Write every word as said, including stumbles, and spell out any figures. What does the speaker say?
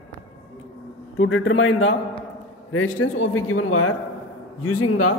To determine the resistance of a given wire using the.